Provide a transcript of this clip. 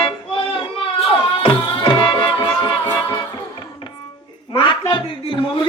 మాట్లాడితే దీని మొగుడు.